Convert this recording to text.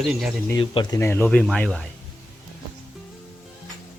ત્યાંથી ની ઉપરથી ને લોભીમાં આવ્યા.